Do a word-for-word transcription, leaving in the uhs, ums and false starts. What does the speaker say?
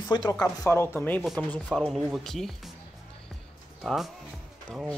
Foi trocado o farol também, botamos um farol novo aqui, tá? Então